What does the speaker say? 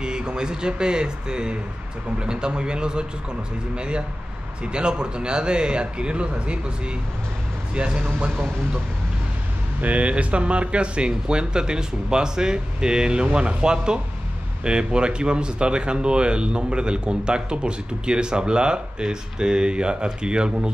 Y como dice Chepe, se complementan muy bien los 8 con los 6 y media. Si tienen la oportunidad de adquirirlos así, pues sí, sí hacen un buen conjunto. Esta marca se encuentra, tiene su base en León, Guanajuato. Por aquí vamos a estar dejando el nombre del contacto por si tú quieres hablar, y adquirir algunos.